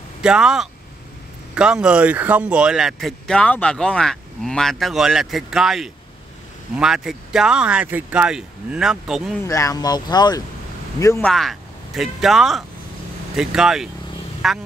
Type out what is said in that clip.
Chó có người không gọi là thịt chó bà con ạ, mà ta gọi là thịt cầy. Mà thịt chó hay thịt cầy nó cũng là một thôi, nhưng mà thịt chó, thịt cầy ăn.